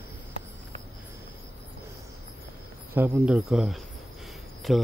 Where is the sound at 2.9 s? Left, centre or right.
Centre.